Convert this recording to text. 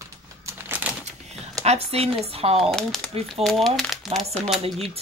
I've seen this hauled before by some other